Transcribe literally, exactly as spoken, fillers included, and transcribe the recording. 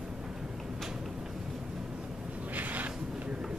Super.